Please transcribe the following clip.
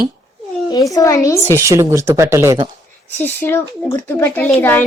యేసు అని శిష్యులు గుర్తుపట్టలేదు. శిష్యులు గుర్తుపట్టలేదు.